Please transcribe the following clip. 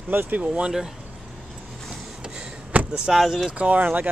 Most people wonder the size of this car, and like I